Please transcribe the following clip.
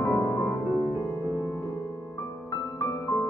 (no speech)